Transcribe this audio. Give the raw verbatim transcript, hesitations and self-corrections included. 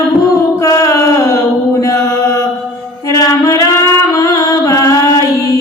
भूकवून Ram Ram Bai.